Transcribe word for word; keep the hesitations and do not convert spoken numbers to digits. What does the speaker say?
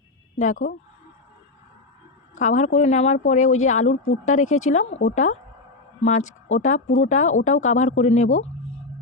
দেখো, কাভার করে নেওয়ার পরে ওই যে আলুর পুরটা রেখেছিলাম, ওটা মাছ, ওটা পুরোটা ওটাও কাভার করে নেব।